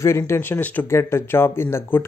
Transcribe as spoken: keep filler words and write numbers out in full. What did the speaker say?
If your intention is to get a job in a good